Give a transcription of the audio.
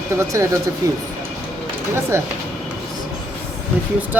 দেখতে পাচ্ছেন, এটা হচ্ছে ফিউজ, ঠিক আছে? এই ফিউজটা।